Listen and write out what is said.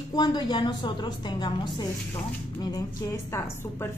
Cuando ya nosotros tengamos esto, miren que está súper